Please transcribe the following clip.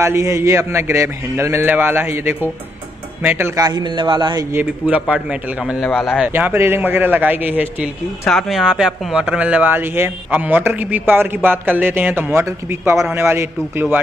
वाली है। ये अपना ग्रैब हैंडल मिलने वाला है, ये देखो मेटल का ही मिलने वाला है, ये भी पूरा पार्ट मेटल का मिलने वाला है। यहाँ पे रेलिंग वगैरह लगाई गई है स्टील की। साथ में यहाँ पे आपको मोटर मिलने वाली है। अब मोटर की पीक पावर की बात कर लेते हैं तो मोटर की पीक पावर होने वाली है 2 किलोवाट।